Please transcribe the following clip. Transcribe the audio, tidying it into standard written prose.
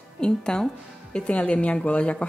Então, eu tenho ali a minha gola já cortada.